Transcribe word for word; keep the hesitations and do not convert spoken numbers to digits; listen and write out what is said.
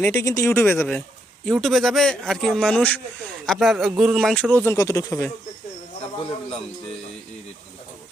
এটা কিন্তু ইউটিউবে যাবে, ইউটিউবে যাবে আর কি। মানুষ আপনার গরুর মাংসের ওজন কতটুকু হবে? বলে দিলাম যে এই- এই রেট।